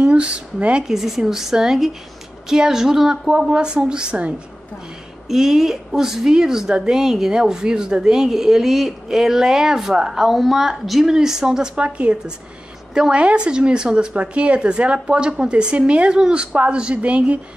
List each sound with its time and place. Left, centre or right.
0.0 s speech: right
0.8 s a woman's voice: centre
5.3 s a woman's voice: centre; by 17.4 s right